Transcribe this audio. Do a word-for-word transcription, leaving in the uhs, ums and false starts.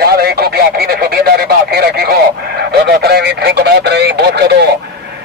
Aí com o Bianchini subindo a ribanceira aqui com o trem vinte e cinco metros aí em busca do...